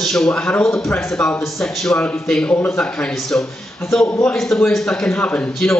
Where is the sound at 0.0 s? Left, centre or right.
Centre.